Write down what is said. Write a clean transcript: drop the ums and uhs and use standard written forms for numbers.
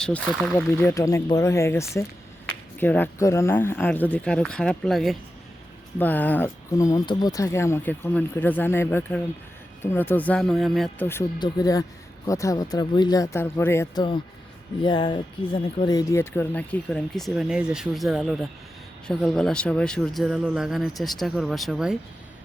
সুস্থ থাকবা। ভিডিওটা অনেক বড় হয়ে গেছে, কেউ রাগ করো না। আর যদি কারো খারাপ লাগে বা কোনো মন্তব্য থাকে আমাকে কমেন্ট করে জানাইবা, কারণ তোমরা তো জানোই আমি এত শুদ্ধ করে কথাবার্তা বইলা তারপরে এত ইয়া কি জানি করে এডিট করে না কি করে আমি কিছু মানে। এই যে সূর্যের আলোটা, সকালবেলা সবাই সূর্যের আলো লাগানোর চেষ্টা করবা সবাই।